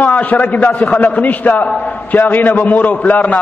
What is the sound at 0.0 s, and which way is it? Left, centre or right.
A man's voice, left.